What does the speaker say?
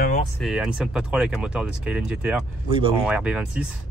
C'est un Nissan Patrol avec un moteur de Skyline GTR en RB26.